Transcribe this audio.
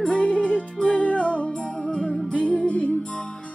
It will be.